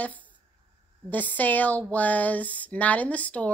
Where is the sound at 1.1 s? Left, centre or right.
Left.